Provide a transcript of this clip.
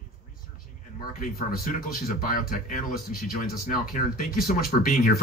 Researching and marketing pharmaceuticals. She's a biotech analyst, and she joins us now. Karen, thank you so much for being here.